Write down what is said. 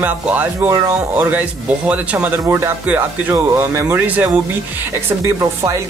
मैं आपको आज बोल रहा हूँ। और गाइस बहुत अच्छा मदरबोर्ड है, आपके जो मेमोरीज है वो भी XMP profile.